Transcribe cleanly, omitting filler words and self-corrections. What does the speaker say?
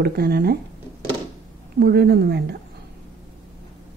കൊടുക്കാനാണ്, മുഴുവനൊന്നും വേണ്ട.